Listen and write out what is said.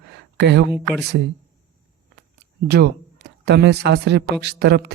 કહેવું પડશે. જો તમે સાસરી પક્ષ તરફથી.